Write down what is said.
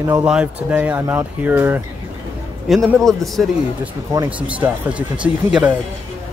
Live today. I'm out here in the middle of the city just recording some stuff. As you can see, you can get a